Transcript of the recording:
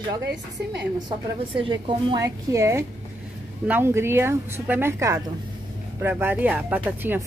Joga esse assim mesmo, só pra vocês verem como é que é na Hungria o supermercado. Pra variar. Batatinha.